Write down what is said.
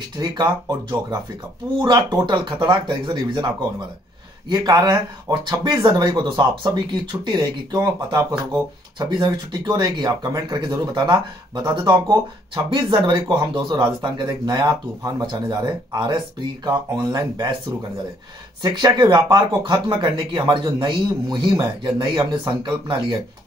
History का और geography का पूरा टोटल खतरनाक तरीके से रिवीजन आपका होने वाला है। ये कारण है। और 26 जनवरी को दोस्तों आप सभी की छुट्टी रहेगी। क्यों पता आपको सबको 26 जनवरी की छुट्टी क्यों रहेगी, आप कमेंट करके जरूर बताना। बता देता हूं आपको, 26 जनवरी को हम दोस्तों राजस्थान के अंदर एक नया तूफान मचाने जा रहे हैं। RS pre का ऑनलाइन बैच शुरू करने जा रहे हैं। शिक्षा के व्यापार को खत्म करने की हमारी जो नई मुहिम है या नई हमने संकल्पना ली है।